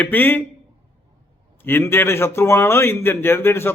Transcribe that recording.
ഇന്ത്യയുടെ ശത്രുവാണ്, ഇന്ത്യൻ ജനതയുടെ.